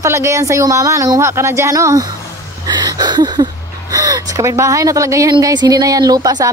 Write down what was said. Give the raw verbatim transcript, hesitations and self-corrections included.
Talaga yan sa'yo, mama. Nanguha ka na dyan, oh. Sa kapitbahay na talaga yan, guys. Hindi na yan lupa sa